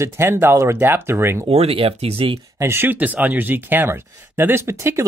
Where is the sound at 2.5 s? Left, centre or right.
Right.